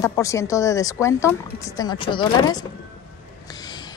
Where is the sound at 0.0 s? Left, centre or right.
Centre.